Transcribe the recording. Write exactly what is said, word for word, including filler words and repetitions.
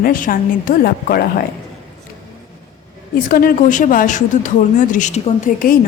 সান্নিধ্য লাভ করা হয়। ইস্কনের গোসেবা শুধু ধর্মীয় দৃষ্টিকোণ থেকেই।